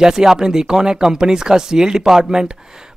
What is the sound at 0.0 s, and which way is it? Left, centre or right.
Speech, centre.